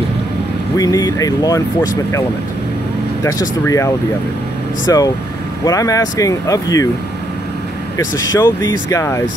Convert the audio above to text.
We need a law enforcement element. That's just the reality of it. So what I'm asking of you is to show these guys.